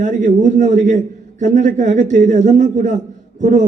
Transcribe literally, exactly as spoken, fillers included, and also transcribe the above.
ಯಾರಿಗೆ ಊರಿನವರಿಗೆ ಕನ್ನಡಕ ಅಗತ್ಯ ಇದೆ, ಅದನ್ನು ಕೂಡ ಕೊಡುವ.